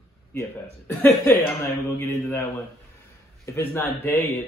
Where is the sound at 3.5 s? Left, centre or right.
Centre.